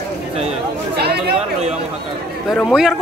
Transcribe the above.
El segundo lugar lo llevamos acá. Pero muy orgulloso.